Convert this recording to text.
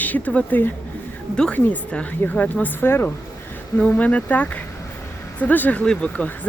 Щитувати дух міста, його атмосферу. Ну, у мене так. Це дуже глибоко.